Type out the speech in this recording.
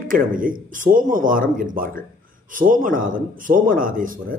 கிழமையை சோமவாரம் என்பார்கள். சோமநாதன், சோமநாதேஸ்வரர்,